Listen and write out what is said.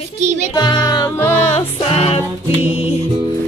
Vamos a ti.